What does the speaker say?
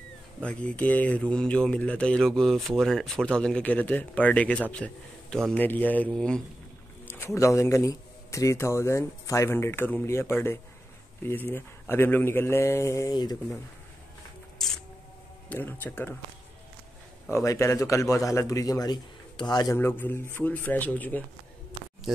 बाकी के रूम जो मिल रहा था ये लोग 4000 का कह रहे थे पर डे के हिसाब से, तो हमने लिया है रूम 4000 का नहीं, 3500 का रूम लिया है पर डे। तो ये सीन है। अभी हम लोग निकल रहे हैं, ये देखो मैं चेक करो। और भाई पहले तो कल बहुत हालत बुरी थी हमारी, तो आज हम लोग फुल फ्रेश हो चुके हैं।